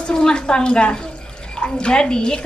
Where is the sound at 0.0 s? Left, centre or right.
Left.